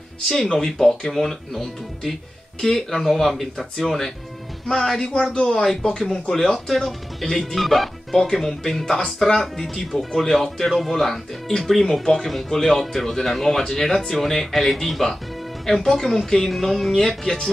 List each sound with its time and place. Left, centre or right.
0.6 s speech: centre
5.3 s speech: left